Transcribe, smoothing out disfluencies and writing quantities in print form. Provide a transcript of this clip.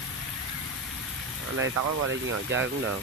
Ở đây tối qua đây ngồi chơi cũng được.